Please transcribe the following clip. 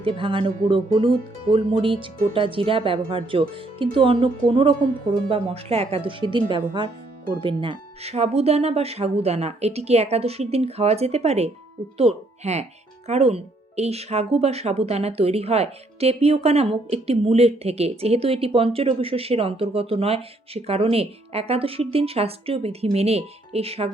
ভাঙানো গুঁড়ো হলুদ, গোলমরিচ, গোটা জিরা ব্যবহার্য, কিন্তু অন্য কোনো রকম ফোড়ন বা মশলা একাদশীর দিন ব্যবহার করবেন না। সাবুদানা বা সাগুদানা, এটি কি একাদশীর দিন খাওয়া যেতে পারে? উত্তর হ্যাঁ, কারণ এই সাগু বা সাবুদানা তৈরি হয় টেপিওকা নামক একটি মূলের থেকে। যেহেতু এটি পঞ্চরবিশস্যের অন্তর্গত নয়, সে কারণে একাদশীর দিন শাস্ত্রীয় বিধি মেনে এই সাগু।